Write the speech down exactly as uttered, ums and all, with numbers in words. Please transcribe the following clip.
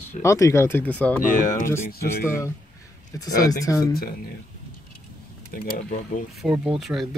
I don't think you gotta take this out. No. just, Yeah, I don't think so either. Just uh, it's a size I think ten. It's a ten, yeah. I think I brought both. Four bolts right there.